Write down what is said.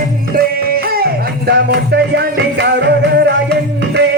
அந்த மொட்டையாண்டி கரோகரா என்றே.